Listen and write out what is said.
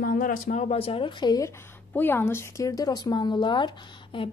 Osmanlılar açmağı bacarır. Xeyr, bu yanlış fikirdir. Osmanlılar.